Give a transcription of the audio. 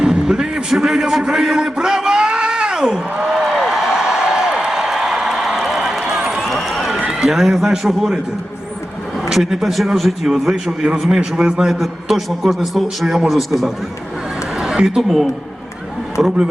Ліпшим людям України браво! Я не знаю, що говорити. Чуть не перший раз в житті от вийшов і розумію, що ви знаєте точно кожне слово, що я можу сказати. І тому роблю.